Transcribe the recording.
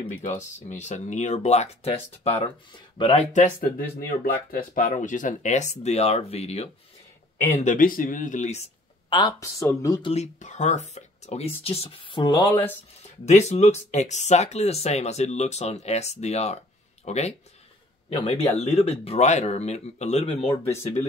Because I mean, it's a near black test pattern. But I tested this near black test pattern, which is an SDR video, and the visibility is absolutely perfect. Okay, it's just flawless. This looks exactly the same as it looks on SDR. Okay, you know, maybe a little bit brighter, a little bit more visibility.